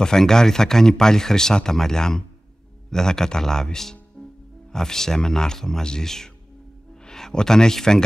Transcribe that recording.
Το φεγγάρι θα κάνει πάλι χρυσά τα μαλλιά μου. Δεν θα καταλάβεις. Άφησέ με να έρθω μαζί σου. Όταν έχει φεγγάρι.